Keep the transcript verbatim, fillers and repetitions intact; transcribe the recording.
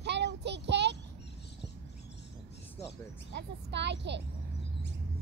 Penalty kick. Stop it. That's a sky kick.